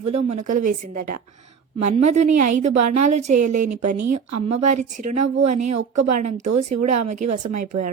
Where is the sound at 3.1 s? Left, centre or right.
Right.